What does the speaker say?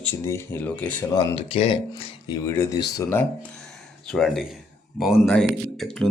వచ్చింది ఈ లొకేషన్, అందుకే ఈ వీడియో తీస్తున్నా. చూడండి బాగుందా, ఎట్లుంది.